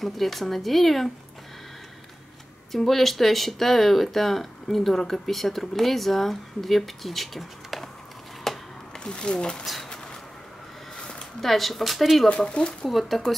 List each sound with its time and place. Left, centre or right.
0.0 s speech: centre
2.7 s speech: centre
8.5 s a sound: centre
8.9 s speech: left
11.0 s a sound: left
11.4 s speech: centre
12.3 s speech: left
12.8 s speech: centre